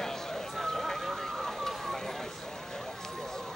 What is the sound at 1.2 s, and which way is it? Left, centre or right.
Fire, centre.